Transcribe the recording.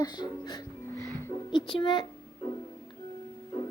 İçime.